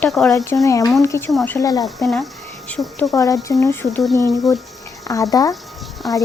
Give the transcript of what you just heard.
করার জন্য এমন কিছু মশলা লাগবে না। শুক্তো করার জন্য শুধু নিয়ে নিব আদা আর।